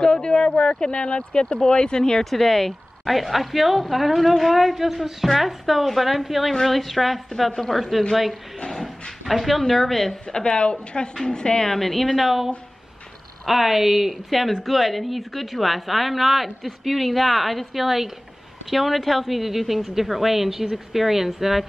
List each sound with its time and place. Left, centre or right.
0.0 s a sound: left
0.7 s speech: left
3.1 s a woman's voice: centre
9.2 s a woman's voice: centre
10.2 s speech: left
11.1 s a woman's voice: left
11.7 s speech: centre
13.5 s a woman's voice: centre
19.9 s a woman's voice: centre